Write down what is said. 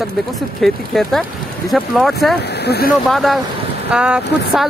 तक देखो सिर्फ खेती खेत है, इसे प्लॉट्स है। कुछ दिनों बाद कुछ साल।